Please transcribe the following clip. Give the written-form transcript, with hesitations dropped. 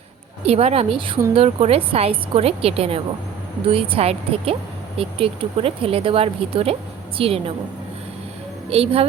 এবার আমি সুন্দর করে সাইজ করে কেটে নেব। দুই সাইড থেকে একটু একটু করে ফেলে দেওয়ার ভিতরে চিড়ে নেব। এইভাবে।